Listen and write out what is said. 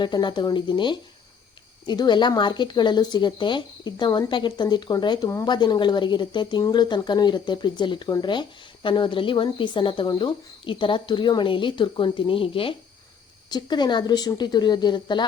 ತಗೊಂಡಿದ್ದೀನಿ. ಇದು ಎಲ್ಲ ಮಾರ್ಕೆಟ್ಗಳಲ್ಲೂ ಸಿಗುತ್ತೆ. ಇದನ್ನ ಒಂದು ಪ್ಯಾಕೆಟ್ ತಂದಿಟ್ಕೊಂಡ್ರೆ ತುಂಬ ದಿನಗಳವರೆಗೆ ಇರುತ್ತೆ, ತಿಂಗಳು ತನಕನೂ ಇರುತ್ತೆ ಫ್ರಿಜ್ಜಲ್ಲಿ ಇಟ್ಕೊಂಡ್ರೆ. ನಾನು ಅದರಲ್ಲಿ ಒಂದು ಪೀಸನ್ನು ತಗೊಂಡು ಈ ಥರ ತುರಿಯೋ ಮಣೆಯಲ್ಲಿ ತುರ್ಕೊತೀನಿ. ಹೀಗೆ ಚಿಕ್ಕದೇನಾದರೂ ಶುಂಠಿ ತುರಿಯೋದಿರುತ್ತಲ್ಲ.